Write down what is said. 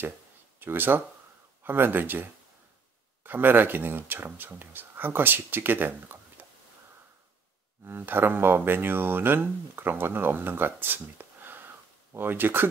이제 저기서 화면도 이제 카메라 기능처럼 성장해서 한 컷씩 찍게 되는 겁니다. 다른 뭐 메뉴는 그런 거는 없는 것 같습니다. 이제 크기.